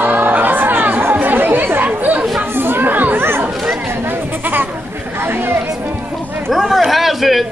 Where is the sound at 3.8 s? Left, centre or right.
Right.